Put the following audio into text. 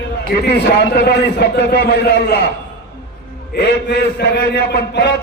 किती शांतता आणि स्तब्धता मैदानाला. एक वेळेस सगळ्यांनी आपण परत.